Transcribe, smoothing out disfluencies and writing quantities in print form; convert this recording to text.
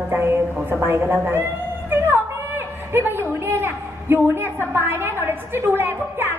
ใจของสบายก็แล้วกัน จริงเหรอพี่ พี่มาอยู่เนี่ยอยู่เนี่ยสบายแน่นอนเลยฉันจะดูแลทุกอย่าง